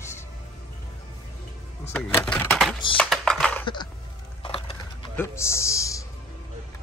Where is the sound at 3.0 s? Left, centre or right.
Centre.